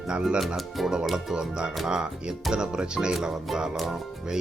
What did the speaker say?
நல்ல நட்போடு வளர்த்து வந்தாங்கன்னா எத்தனை பிரச்சனைகளை வந்தாலும்.